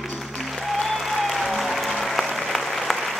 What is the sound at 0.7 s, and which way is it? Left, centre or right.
Applause, centre.